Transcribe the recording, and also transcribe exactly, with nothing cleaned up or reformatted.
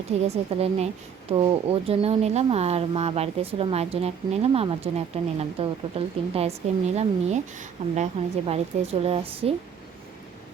ঠিক আছে তাহলে নে। তো ওর জন্যও নিলাম, আর মা বাড়িতে ছিল, মায়ের জন্য একটা নিলাম, আমার জন্য একটা নিলাম। তো টোটাল তিনটা আইসক্রিম নিলাম, নিয়ে আমরা এখন এই যে বাড়িতে চলে আসছি।